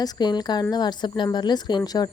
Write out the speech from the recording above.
സ്ക്രീനിൽ കാണുന്ന വാട്സപ്പ് നമ്പറിൽ സ്ക്രീൻഷോട്ട്.